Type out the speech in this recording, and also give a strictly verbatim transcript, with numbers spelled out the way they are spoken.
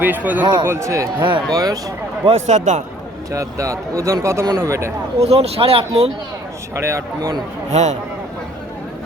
বিশ পর্যন্ত হ্যাঁ। বলছে। হ্যাঁ। বয়স? বয়স চার দাঁত। চার দাঁত। ওজন কত মন হবে এটা? ওজন সাড়ে আট মন। সাড়ে আট মন। হ্যাঁ।